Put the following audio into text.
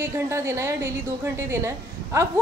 1 घंटा देना है या डेली 2 घंटे देना है। अब वो।